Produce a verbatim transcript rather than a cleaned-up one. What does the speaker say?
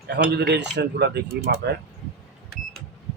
এখন যদি রেজিস্ট্যান্সগুলো দেখি মাপে।